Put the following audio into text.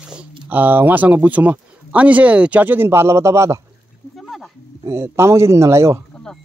उहाँसँग बुझ्छु म। अनि चाहिँ च्याचो दिन पार लबा त बादा। तामाङ चाहिँ दिन लाई हो।